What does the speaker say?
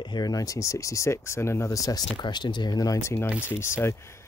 Here in 1966, and another Cessna crashed into here in the 1990s. So